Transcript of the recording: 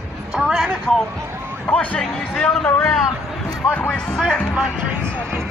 Tyrannical, pushing New Zealand around like we're surf monkeys.